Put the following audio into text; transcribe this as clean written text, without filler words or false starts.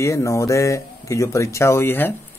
नवोदय की जो परीक्षा हुई है।